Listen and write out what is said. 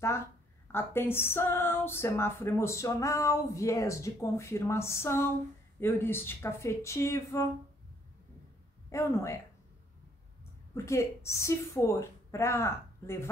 Tá? Atenção, semáforo emocional, viés de confirmação, heurística afetiva. É ou não é? Porque se for para levar